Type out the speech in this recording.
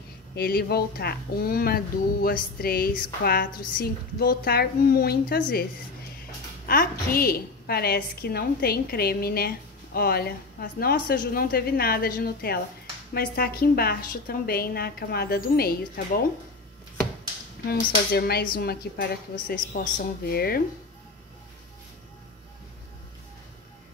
Ele voltar uma, duas, três, quatro, cinco, voltar muitas vezes. Aqui parece que não tem creme, né? Olha, nossa, Ju, não teve nada de Nutella. Mas tá aqui embaixo também na camada do meio, tá bom? Vamos fazer mais uma aqui para que vocês possam ver.